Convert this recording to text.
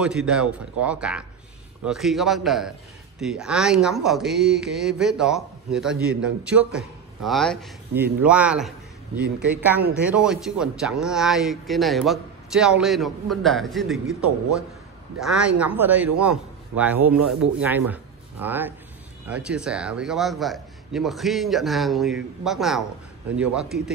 Thì đều phải có cả. Và khi các bác để thì ai ngắm vào cái vết đó, người ta nhìn đằng trước này, đấy, nhìn loa này, nhìn cái căng thế thôi, chứ còn chẳng ai cái này bác treo lên hoặc để trên đỉnh cái tổ ấy, ai ngắm vào đây đúng không? Vài hôm nó lại bụi ngay mà. Đấy. Đấy, chia sẻ với các bác vậy. Nhưng mà khi nhận hàng thì bác nào nhiều bác kỹ tính.